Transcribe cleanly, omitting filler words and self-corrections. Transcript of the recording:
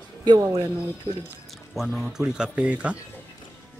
Ye wawe wano wetuli? Wano tuli Kapeeka.